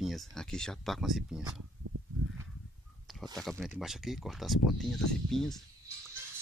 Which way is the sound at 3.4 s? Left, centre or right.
Centre.